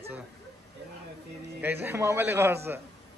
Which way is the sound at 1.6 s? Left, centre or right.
Centre.